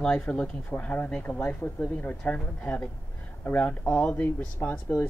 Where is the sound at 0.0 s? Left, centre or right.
Centre.